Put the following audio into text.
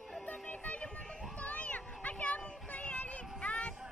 Eu tô vendo ali uma montanha. Aquela montanha ali, ela